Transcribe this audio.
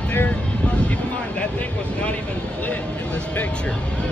There, keep in mind, that thing was not even lit in this picture.